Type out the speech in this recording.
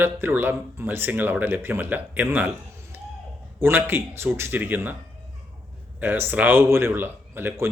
തരത്തിലുള്ള മത്സ്യങ്ങൾ അവിടെ ലഭ്യമല്ല. എന്നാൽ ഉണക്കി സൂക്ഷിച്ചിരിക്കുന്ന സ്രാവ് പോലെയുള്ള അല്ലെ.